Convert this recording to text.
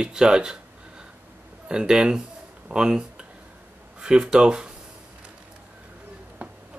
Discharged. And then on 5th of